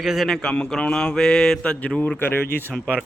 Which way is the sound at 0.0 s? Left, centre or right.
Centre.